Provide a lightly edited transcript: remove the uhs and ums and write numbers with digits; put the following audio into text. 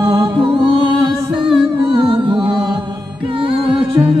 国生我国，歌声。